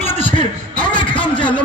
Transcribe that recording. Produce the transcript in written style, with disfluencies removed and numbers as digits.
বাংলাদেশের আমির খান যেন।